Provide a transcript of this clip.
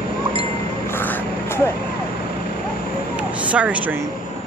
Sorry, stream.